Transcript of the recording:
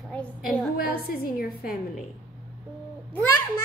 And who else is in your family? Grandma.